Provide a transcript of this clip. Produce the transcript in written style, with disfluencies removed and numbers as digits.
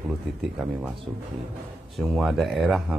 Titik kami masuki. Semua daerah.